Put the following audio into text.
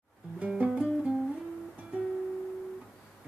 (no speech)